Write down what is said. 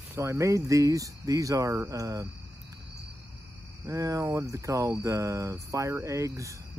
So I made these. These are, well, what are they called? Fire eggs.